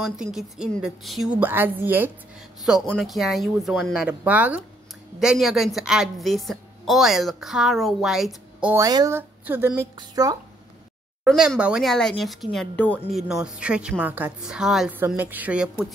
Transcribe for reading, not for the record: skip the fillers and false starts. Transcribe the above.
Don't think it's in the tube as yet, so you can use one in the bag. Then you're going to add this oil, Carowhite oil, to the mixture. Remember, when you lighten your skin, you don't need no stretch mark at all, so make sure you put